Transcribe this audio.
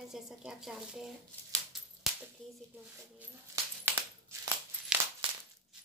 जैसा कि आप जानते हैं, तो प्लीज़ इग्नोर करिएगा।